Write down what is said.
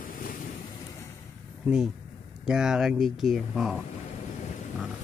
Ni, jarang gigi. Oh.